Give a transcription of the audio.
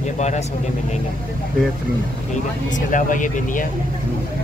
ये 1200 के मिलेंगे। बेहतरीन। ठीक है। इसके अलावा ये बिंदिया।